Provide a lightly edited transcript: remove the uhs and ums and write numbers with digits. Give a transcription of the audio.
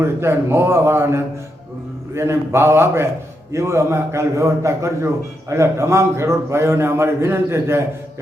છે, મહુવાવાળાને એને ભાવ આપે એવું અમે કાલ વ્યવસ્થા કરશું. એટલે તમામ ખેડૂત ભાઈઓને અમારી વિનંતી છે.